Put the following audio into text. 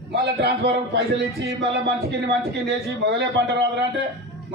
మళ్ళీ ట్రాన్స్ఫారం పైసలు ఇచ్చి మళ్ళీ మనిషికి మనిషికి వేసి మొదలే పంట రాదురా అంటే.